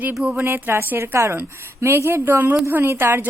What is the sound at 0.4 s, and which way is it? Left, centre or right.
A woman's voice, right.